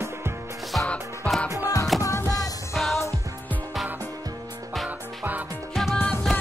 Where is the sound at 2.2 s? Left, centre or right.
Left.